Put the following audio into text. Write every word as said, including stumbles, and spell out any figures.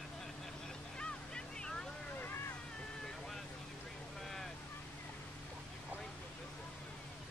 I want to see the green flag. You blink, you'll miss it.